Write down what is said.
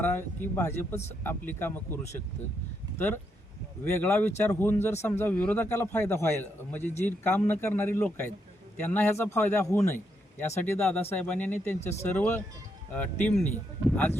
की भाजपच आपली कामं करू शकतं, तर वेगळा विचार होऊन जर समजा विरोधकाला फायदा व्हायला, म्हणजे जी काम न करणारी लोक आहेत त्यांना ह्याचा फायदा होऊ नये यासाठी दादासाहेबांनी आणि त्यांच्या सर्व टीमनी आज.